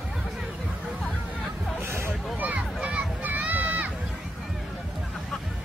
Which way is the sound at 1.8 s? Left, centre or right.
Right.